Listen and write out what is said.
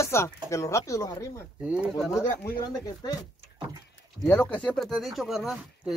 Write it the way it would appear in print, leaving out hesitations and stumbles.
Esa, que lo rápido los arrima. Sí, por muy grande que esté. Y es lo que siempre te he dicho, carnal, que